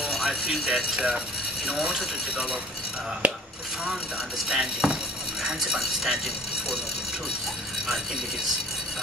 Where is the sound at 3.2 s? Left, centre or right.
Right.